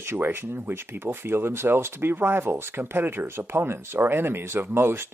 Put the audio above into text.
Situation in which people feel themselves to be rivals, competitors, opponents, or enemies of most,